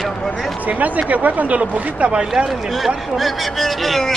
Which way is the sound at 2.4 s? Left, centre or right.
Centre.